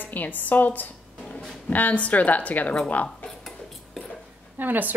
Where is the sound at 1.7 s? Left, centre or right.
Left.